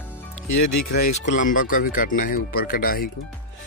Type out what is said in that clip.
ये दिख रहा है, इसको लंबा का भी काटना है, ऊपर का डाही को।